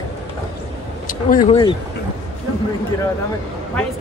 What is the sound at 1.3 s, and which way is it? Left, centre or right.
Speech, centre.